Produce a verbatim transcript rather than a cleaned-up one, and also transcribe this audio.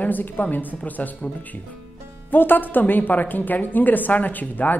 Equipamentos no processo produtivo. Voltado também para quem quer ingressar na atividade,